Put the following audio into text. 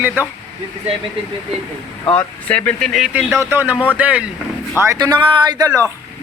Nito? 2017, 2018. Oh, 17, 18 daw to na model. Ah, ito na nga, idol, oh.